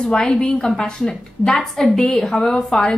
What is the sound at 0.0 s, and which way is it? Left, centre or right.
A woman's voice, centre.